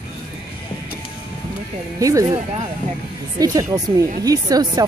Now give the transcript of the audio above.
Look at him. He tickles me. He's so self.